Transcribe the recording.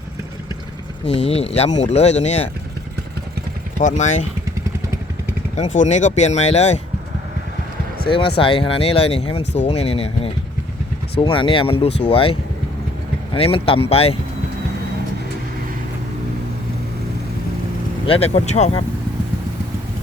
นี่ย้ำหมดเลยตัวเนี้ย ถอดไหม ทั้งฝุ่นนี้ก็เปลี่ยนใหม่เลย ซื้อมาใส่ขนาดนี้เลยนี่ให้มันสูงเนี่ยนี่นี่นี่ สูงขนาดนี้มันดูสวย อันนี้มันต่ำไป แล้วแต่คนชอบครับ